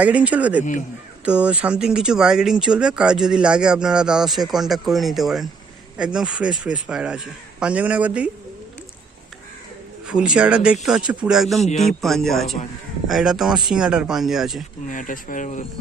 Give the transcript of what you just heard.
Bargaining চলবে তো একটু? তো সামথিং কিছু বার্গেনিং চলবে, কার যদি লাগে আপনারা দাদার সাথে কন্ট্যাক্ট করে নিতে পারেন। একদম ফ্রেশ ফ্রেশ পায়রা আছে। পাঞ্জাগুলো একবার দিই। ফুল শিয়ারটা দেখতে পাচ্ছ, পুরো একদম ডিপ পাঞ্জা আছে। আর এটা তোমার সিঙ্গাটার পাঞ্জা আছে। অ্যাটাচ পায়রার মতন।